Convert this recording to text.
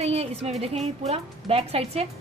है। इसमें भी देखें पूरा बैक साइड से।